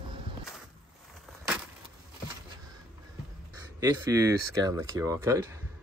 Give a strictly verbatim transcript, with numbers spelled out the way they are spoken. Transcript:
If you scan the Q R code,